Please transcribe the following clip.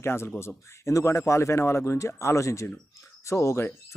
Cancel కోసం. ఎందుకంటే qualify అయిన వాళ్ళ గురించి ఆలోచించిండు. So okay.